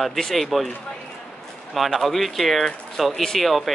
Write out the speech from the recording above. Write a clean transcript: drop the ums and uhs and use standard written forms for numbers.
Disable, mga naka-wheelchair, so easy open.